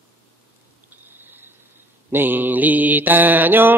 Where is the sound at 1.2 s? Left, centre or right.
Right.